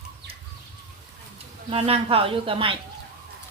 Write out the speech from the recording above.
มานั่งเผาอยู่กับใหม่